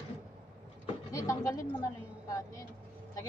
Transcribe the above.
Hindi, tanggalin mo na lang yung kanin. Lagay.